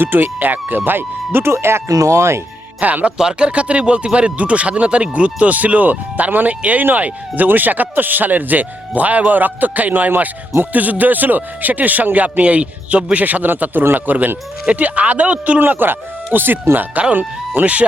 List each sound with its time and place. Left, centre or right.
0.0 s speech: right
2.8 s speech: right
3.2 s speech: centre
15.6 s speech: right